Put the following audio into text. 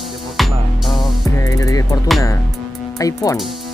Fortuna. Oke, ini dari Fortuna. iPhone.